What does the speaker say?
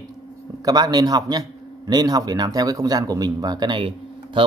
Các bác nên học nhé, nên học để làm theo cái không gian của mình. Và cái này thợ.